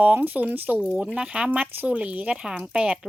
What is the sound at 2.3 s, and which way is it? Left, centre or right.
Speech, centre.